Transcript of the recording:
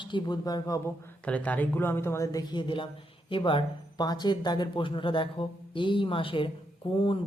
বুধবার পাবো। তাহলে তারিখগুলো আমি তোমাদের দেখিয়ে দিলাম। এবার পাঁচের দাগের প্রশ্নটা দেখো, এই মাসের কোন